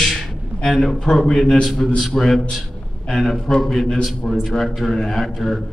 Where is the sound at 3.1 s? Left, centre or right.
Centre.